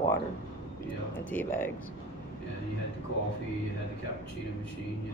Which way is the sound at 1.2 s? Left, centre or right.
Centre.